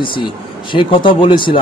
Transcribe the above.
দিছি, সেই কথা বলেছিলাম।